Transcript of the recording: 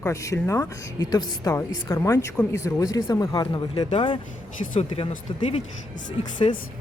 Така щільна і товста, і з карманчиком, і з розрізами, гарно виглядає. 699 з XS.